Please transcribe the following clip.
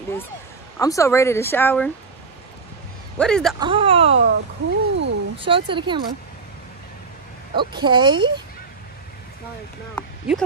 This. I'm so ready to shower. What is the, oh, cool. Show it to the camera. Okay. You can.